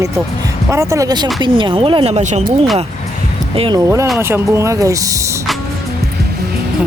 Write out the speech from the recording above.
Ito. Para talaga siyang pinya. Wala naman siyang bunga. Ayun oh, wala naman siyang bunga, guys.